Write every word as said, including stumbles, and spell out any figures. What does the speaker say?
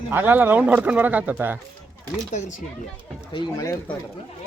ಆಗ್ಲೆಲ್ಲ round ಹೊಡ್ಕೊಂಡು ಬರಕ್ ಆಗ್ತತ. ನೀನು ತಗಲ್ಸ್ಕೊಂಡಿದ್ಯಾ ಕೈಗೆ ಮಳೆ ಇರ್ತದ್ರ.